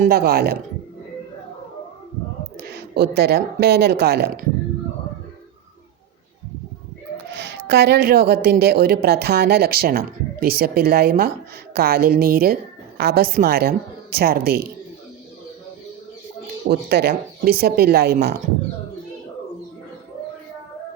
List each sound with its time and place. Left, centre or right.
0.0 s a woman's voice: right
2.6 s speech: right
7.3 s a woman's voice: right
16.6 s a woman's voice: right